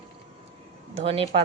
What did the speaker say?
ধনে পাতা।